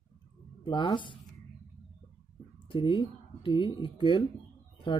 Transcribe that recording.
Plus 3 t equal.